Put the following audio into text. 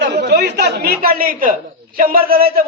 24 तास मी काढले इथं 100 जणांचं.